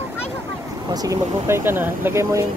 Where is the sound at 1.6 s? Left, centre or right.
Right.